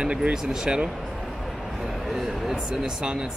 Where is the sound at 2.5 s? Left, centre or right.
Centre.